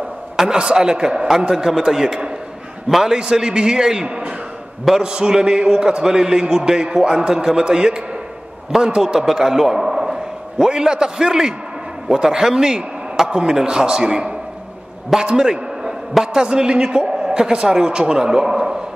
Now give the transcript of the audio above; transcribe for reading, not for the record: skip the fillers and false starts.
أن أسألك አንተን ከመጠየቅ፣ ما ليس لي به علم በእርሱ ለእኔ እውቀት በሌለኝ ጉዳይ እኮ አንተን ከመጠየቅ ባንተው እጠበቃለሁ አሉ። وإلا تغفر لي وترحمني أكن من الخاسرين፣ ባትምረኝ ባታዝንልኝ እኮ ከከሳሪዎች እሆናለሁ አሉ።